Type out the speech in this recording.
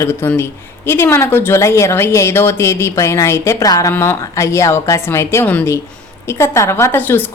జరుగుతుంది. ఇది మనకు జూలై 25వ తేదీ పైన అయితే ప్రారంభం అయ్యే అవకాశం అయితే ఉంది. ఇక తర్వాత.